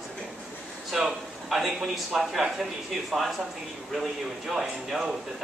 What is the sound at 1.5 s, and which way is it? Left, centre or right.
Speech, centre.